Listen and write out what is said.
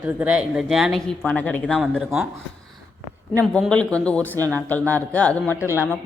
இருக்கிற இந்த ஜானகி பானை கடைக்கு தான் வந்திருக்கோம். இன்னும் பொங்கலுக்கு வந்து ஒரு சில நாட்கள் தான் இருக்குது. அது மட்டும் இல்லாமல்.